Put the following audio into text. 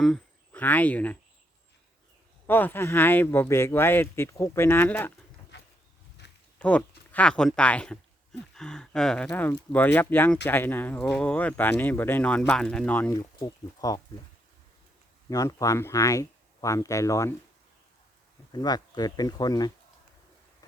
หายอยู่นะ โอ้ถ้าหายบ่เบรกไว้ติดคุกไปนานแล้ว โทษฆ่าคนตาย เออ ถ้าบ่ยับยั้งใจนะ โอ้ยป่านนี้บ่ได้นอนบ้านแล้วนอนอยู่คุกอยู่คอกแล้ว ย้อนความหายความใจร้อน เพิ่นว่าเกิดเป็นคนนะ